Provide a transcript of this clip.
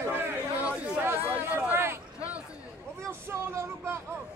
Over your shoulder, look back. Oh.